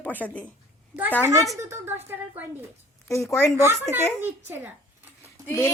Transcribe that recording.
পয়সা দিয়ে। তার 10 টাকা, আমি দুটো 10 টাকার কয়েন দিয়েছি। এই কয়েন বক্স থেকে এখন আর নিচ্ছে না। বের।